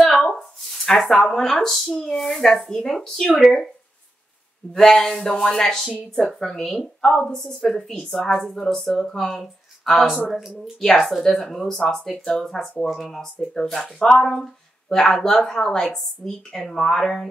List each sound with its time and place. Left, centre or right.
0.4 s a child's voice: centre
4.7 s a child's voice: centre
9.0 s speech: left
9.3 s speech: centre
10.0 s speech: centre
10.6 s a child's voice: centre
16.3 s a child's voice: centre